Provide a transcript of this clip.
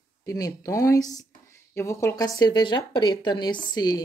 Pimentões. Eu vou colocar cerveja preta nesse.